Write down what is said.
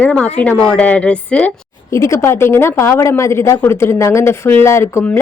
நம்ம அஃப்ரீன் அம்மாவோட ட்ரெஸ்ஸு. இதுக்கு பார்த்தீங்கன்னா பாவாடை மாதிரி தான் கொடுத்துருந்தாங்க. இந்த ஃபுல்லாக இருக்கும்ல.